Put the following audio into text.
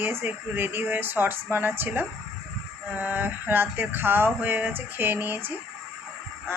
এসে একটু রেডি হয়ে শর্টস বানাচ্ছিলাম। রাতের খাওয়া হয়ে গেছে, খেয়ে নিয়েছি।